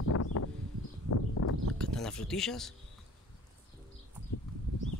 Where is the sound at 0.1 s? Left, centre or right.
Left.